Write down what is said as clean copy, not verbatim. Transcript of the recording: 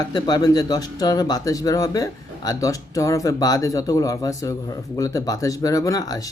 রাখতে পারবেন যে 10টা হরফে বাতাস বের হবে, আর 10টা হরফের বাদে যতগুলো হরফ আছে ওই হরফগুলোতে বাতাস বের হবে না। আর।